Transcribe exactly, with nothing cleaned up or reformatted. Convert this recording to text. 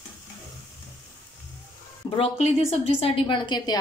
بروکلی دی سبزی ساڈی بن کے تیار۔